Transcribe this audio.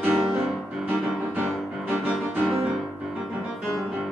(no speech)